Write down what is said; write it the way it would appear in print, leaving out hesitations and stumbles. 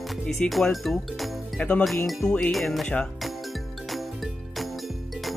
Is equal to, ito magiging 2an na siya.